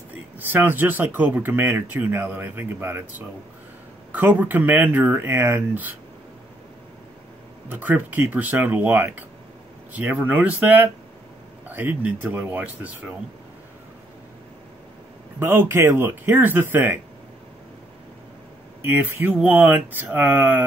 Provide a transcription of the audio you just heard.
Sounds just like Cobra Commander, too, now that I think about it. So, Cobra Commander and the Cryptkeeper sound alike. Did you ever notice that? I didn't until I watched this film. But okay, look, here's the thing. If you want